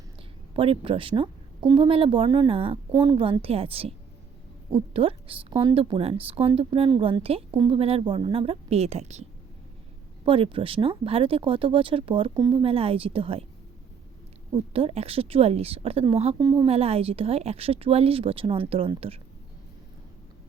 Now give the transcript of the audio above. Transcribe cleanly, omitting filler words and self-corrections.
পরের প্রশ্ন, কুম্ভমেলা বর্ণনা কোন গ্রন্থে আছে? উত্তর স্কন্দপুরাণ। স্কন্দপুরাণ গ্রন্থে কুম্ভমেলার বর্ণনা আমরা পেয়ে থাকি। পরের প্রশ্ন, ভারতে কত বছর পর কুম্ভমেলা আয়োজিত হয়? উত্তর 144, অর্থাৎ মহাকুম্ভ মেলা আয়োজিত হয় 144 বছর অন্তর অন্তর।